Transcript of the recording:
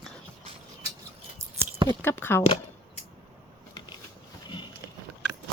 เฮ็ดกับข้าว